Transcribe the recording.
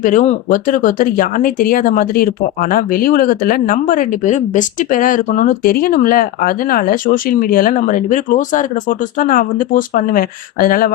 பேரும் ஒருத்தருக்கு ஒருத்தர் யாருன்னே தெரியாத மாதிரி இருப்போம். ஆனா வெளி உலகத்துல நம்ம 2 பேரும் பெஸ்ட் பேரா இருக்கணும்னு தெரியணும்ல. அதனால சோஷியல் மீடியால நம்ம 2 பேரும் க்ளோஸா இருக்கிற போட்டோஸ் தான் நான் வந்து போஸ்ட் பண்ணுவேன். அதனால.